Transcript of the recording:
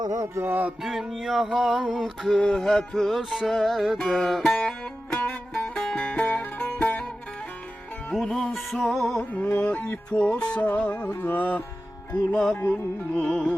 Da dünya halkı hep ölse de, bunun sonu ip olsa da kula kulluk.